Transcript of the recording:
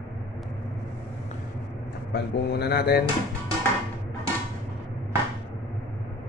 Takpan po muna natin.